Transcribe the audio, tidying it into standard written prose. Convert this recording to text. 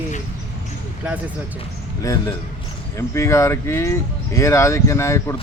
Classes వచ్చాయి. లేదు లేదు, ఎంపీ గారికి ఏ రాజకీయ నాయకుడు.